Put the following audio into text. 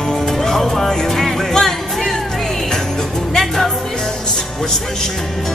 Hawaiian way. 1, 2, 3. And the Neto swish. Were swishing.